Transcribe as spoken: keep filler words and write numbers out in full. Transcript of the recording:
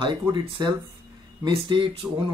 High Court itself may stay its own.